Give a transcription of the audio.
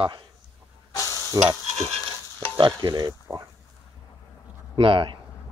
Läppi. Tää kelepaa. Näin.